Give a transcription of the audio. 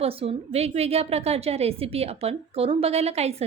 पासून वेगवेगळ्या प्रकारच्या रेसिपी आपण करून बघायला काहीच.